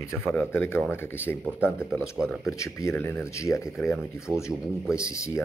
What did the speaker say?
Inizio a fare la telecronaca che sia importante per la squadra percepire l'energia che creano i tifosi ovunque essi siano.